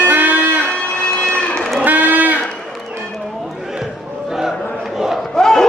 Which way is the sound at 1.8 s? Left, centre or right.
Right.